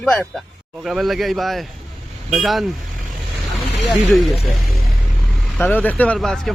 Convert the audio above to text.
একটা। প্রোগ্রামের লাগে এই ভাই বেজান ভিড় হয়ে গেছে, তারাও দেখতে পারবা আজকে।